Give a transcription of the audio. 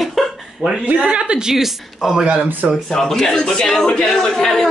What did you say? We forgot the juice. Oh my god, I'm so excited. Oh, look at it, look at it, look at it, look at it.